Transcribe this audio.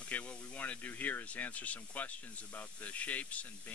Okay, what we want to do here is answer some questions about the shapes and